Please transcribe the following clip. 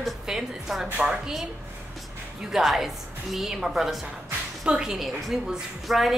The fence and started barking. You guys, me and my brother started booking it. We was running.